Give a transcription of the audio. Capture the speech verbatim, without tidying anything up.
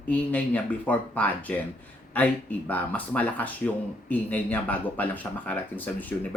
Ingay niya before pageant ay iba. Mas malakas yung ingay niya bago pa lang siya makarating sa Miss Universe.